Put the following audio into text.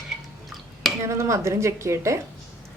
ഞാനൊന്ന് മധുരം ചെക്ക് ചെയ്യട്ടെ.